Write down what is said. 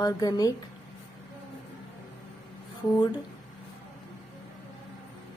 Organic food.